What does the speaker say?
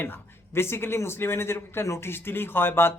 না। বেসিক্যালি মুসলিম আইনে যেরকম একটা নোটিশ দিলেই হয় বা